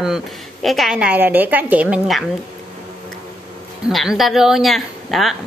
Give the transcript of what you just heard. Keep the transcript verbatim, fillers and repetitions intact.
Cái cây này là để các anh chị mình ngậm ngậm taro nha. Đó.